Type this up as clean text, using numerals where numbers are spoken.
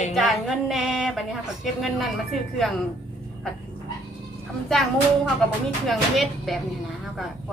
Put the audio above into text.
จ่ายเงินแน่บัดนี้เฮาก็เก็บเงินนั่นมาซื้อเครื่อง ทำจ้างหมู่เฮาก็บ่มีเครื่องเฮ็ดแบบนี้นะเฮาก็